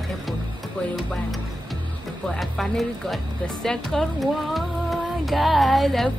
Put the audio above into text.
AirPod for a while, but I finally got the second one, guys. I